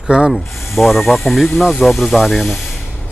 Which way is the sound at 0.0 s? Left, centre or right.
Centre.